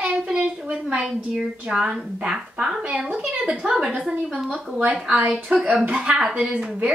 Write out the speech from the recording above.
I am finished with my Dear John bath bomb, and looking at the tub, it doesn't even look like I took a bath. It is very